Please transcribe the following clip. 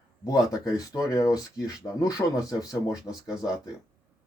Була така історія розкішна. Ну, що на це все можна сказати?